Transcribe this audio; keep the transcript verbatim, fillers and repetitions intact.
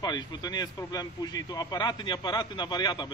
Palić, bo to nie jest problem później tu aparaty, nie aparaty, na wariata.